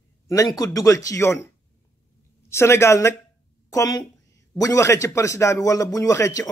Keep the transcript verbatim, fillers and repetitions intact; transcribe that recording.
Nañ ko dugal ci yoon. Sénégal nag, comme bu ñu waxee ci président bi wala bu ñu waxee ci.